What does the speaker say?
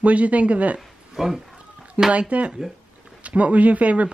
What'd you think of it? Fun. You liked it? Yeah. What was your favorite